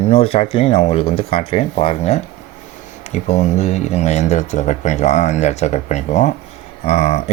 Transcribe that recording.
இன்னொரு ஷார்ட்லேயும் நான் உங்களுக்கு வந்து காட்டுறேன் பாருங்கள். இப்போ வந்து இருங்க, எந்த இடத்துல கட் பண்ணிக்கலாம், இந்த இடத்துல கட் பண்ணிக்குவோம்.